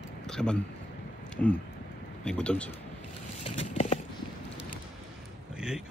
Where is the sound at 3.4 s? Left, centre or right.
Centre.